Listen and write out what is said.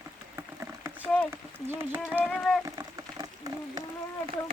Şey, civcivleri ve tavuk.